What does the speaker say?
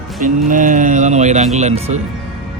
പിന്നെ ഇതാണ് wide angle lens.